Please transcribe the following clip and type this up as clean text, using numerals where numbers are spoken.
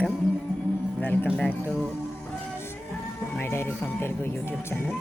Welcome back to my dairy farm Telugu YouTube channel.